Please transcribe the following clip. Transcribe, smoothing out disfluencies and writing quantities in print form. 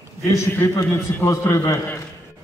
Bivši pripadnici postrojbe.